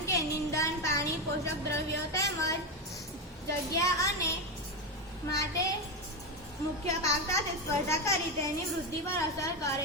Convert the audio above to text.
કે નીંદણ, પાણી, પોષક દ્રવ્યો તેમજ જગ્યા અને માટે મુખ્ય પાક સાથે સ્પર્ધા કરી તેની વૃદ્ધિ પર અસર કરે.